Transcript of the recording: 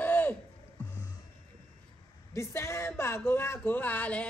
December kó wá kó alẹ́.